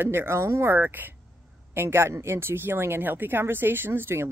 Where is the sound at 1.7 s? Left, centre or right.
Right.